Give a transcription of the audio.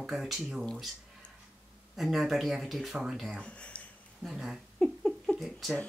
Go to yours. And nobody ever did find out. No. It,